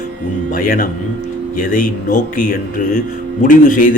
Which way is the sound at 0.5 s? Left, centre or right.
Left.